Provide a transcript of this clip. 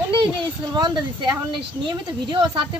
19 দিন স্কুল বন্ধ দিছে, এখন নিয়মিত ভিডিও ছাড়তে।